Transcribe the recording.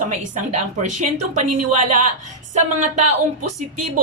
Sa may 100% paniniwala sa mga taong positibo.